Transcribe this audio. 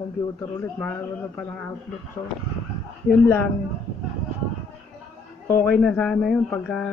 Computer ulit, meron na palang Outlook. So, yun lang. Okay na sana yun pagka.